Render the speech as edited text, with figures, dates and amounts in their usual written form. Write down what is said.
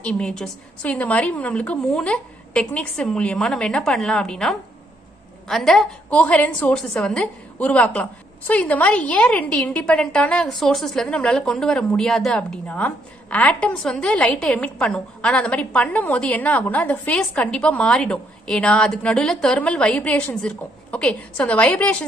Images. So இந்த மாதிரி நம்மளுக்கு மூணு டெக்னிக்ஸ் மூலியமா நம்ம என்ன பண்ணலாம் அப்படின்னா அந்த கோஹரன்ட் சோர்சஸை வந்து உருவாக்கலாம். ஸோ இந்த மாதிரி ஏன் ரெண்டு இண்டிபெண்டான சோர்சஸ்ல இருந்து நம்மளால கொண்டு வர முடியாது அப்படின்னா, ஆட்டம்ஸ் வந்து லைட்டை எமிட் பண்ணும். ஆனா அந்த மாதிரி பண்ணும் போது என்ன ஆகும்னா அந்த ஃபேஸ் கண்டிப்பா மாறிடும். ஏன்னா அதுக்கு நடுவில் தெர்மல் வைப்ரேஷன்ஸ் இருக்கும். ஓகே, ஸோ அந்த வைப்ரேஷன்ஸ்.